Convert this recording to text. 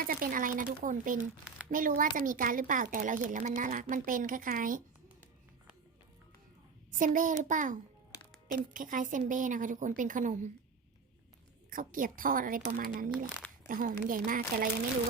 จะเป็นอะไรนะทุกคนเป็นไม่รู้ว่าจะมีการหรือเปล่าแต่เราเห็นแล้วมันน่ารักมันเป็นคล้ายๆเซมเบ้หรือเปล่า เป็นคล้ายๆเซมเบ้นะคะ ทุกคนเป็นขนม ข้าวเกรียบทอดอะไรประมาณนั้นนี่แหละ แต่ห่อมันใหญ่มากแต่เรายังไม่รู้